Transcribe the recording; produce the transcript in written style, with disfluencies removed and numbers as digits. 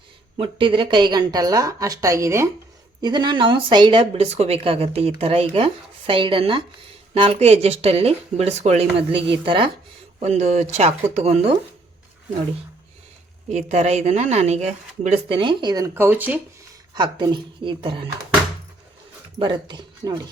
ಮುಟ್ಟಿದರೆ ಕೈಗಂಟಲ್ಲ, ಅಷ್ಟಾಗಿದೆ. ಇದನ್ನು ನಾವು ಸೈಡ ಬಿಡಿಸ್ಕೋಬೇಕಾಗತ್ತೆ ಈ ಥರ. ಈಗ ಸೈಡನ್ನು ನಾಲ್ಕು ಎಡ್ಜಸ್ಟಲ್ಲಿ ಬಿಡಿಸ್ಕೊಳ್ಳಿ ಮೊದಲಿಗೆ. ಈ ಥರ ಒಂದು ಚಾಕು ತಗೊಂಡು ನೋಡಿ, ಈ ಥರ ಇದನ್ನು ನಾನೀಗ ಬಿಡಿಸ್ತೇನೆ. ಇದನ್ನು ಕೌಚಿ ಹಾಕ್ತೀನಿ. ಈ ಥರ ಬರುತ್ತೆ ನೋಡಿ.